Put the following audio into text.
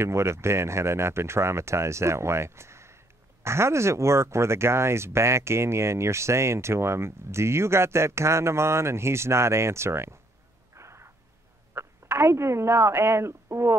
Would have been had I not been traumatized that way. How does it work where the guy's back in you and you're saying to him, do you got that condom on? And he's not answering? I didn't know, and well,